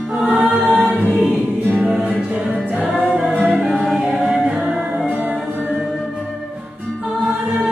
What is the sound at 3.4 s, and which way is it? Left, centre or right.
Music, right.